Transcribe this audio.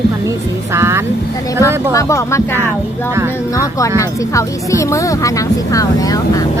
คันนี้สีสาร ก็เลยมาบอกมากล่าวอีกรอบนึงเนาะก่อนหนังสีขาวอีก4 มื้อค่ะหนังสีขาวแล้วค่ะ